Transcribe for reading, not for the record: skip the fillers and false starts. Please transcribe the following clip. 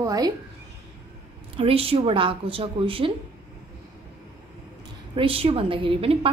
है। रेसियोबाट आएको छ क्वेसन। रेसियो भन्दाखेरि पनि।